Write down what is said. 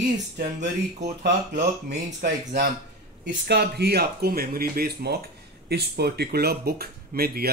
20 जनवरी को था clerk mains का एग्जाम, इसका भी आपको memory based mock इस पर्टिकुलर बुक में दिया।